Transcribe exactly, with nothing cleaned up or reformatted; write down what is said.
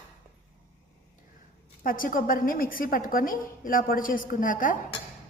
పచ్చి కొబ్బరిని మిక్సీ పట్టుకొని ఇలా పొడి చేసుకున్నాక.